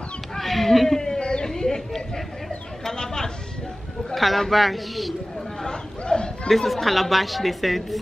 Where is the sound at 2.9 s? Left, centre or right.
Left.